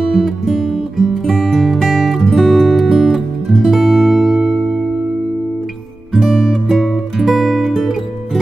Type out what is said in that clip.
(no speech)